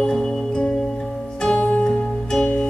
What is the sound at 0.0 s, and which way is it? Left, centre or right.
Music, centre.